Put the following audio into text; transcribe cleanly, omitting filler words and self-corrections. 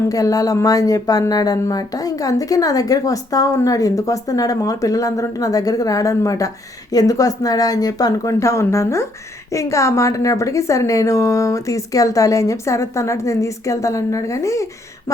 వెళ్ళాలమ్మా అని చెప్పి అన్నాడు అనమాట. ఇంకా అందుకే నా దగ్గరికి వస్తూ ఉన్నాడు. ఎందుకు వస్తున్నాడు, మామూలు పిల్లలందరూ ఉంటే నా దగ్గరికి రాడనమాట. ఎందుకు వస్తున్నాడా అని చెప్పి అనుకుంటా ఉన్నాను. ఇంకా ఆ మాట అన్నప్పటికీ సరే నేను తీసుకెళ్తాలే అని చెప్పి శరత్ అన్నాడు, నేను తీసుకెళ్తాను అన్నాడు. కానీ.